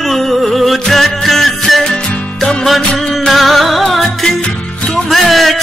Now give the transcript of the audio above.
मुद्दत से तमन्ना थी तुम्हें।